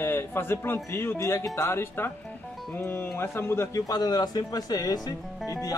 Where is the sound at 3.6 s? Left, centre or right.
Left.